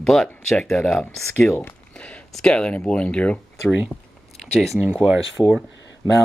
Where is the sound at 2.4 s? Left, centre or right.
Centre.